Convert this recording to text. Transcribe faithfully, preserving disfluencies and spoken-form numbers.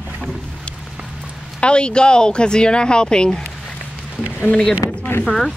Ellie, go, 'cause you're not helping. I'm gonna get this one first.